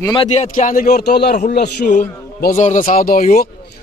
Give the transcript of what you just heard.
Nima deyotgandik, o'rtoqlar, xullas shu. Bozorda savdo yo'q.